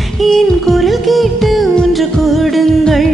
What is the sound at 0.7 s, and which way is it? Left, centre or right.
Music, centre.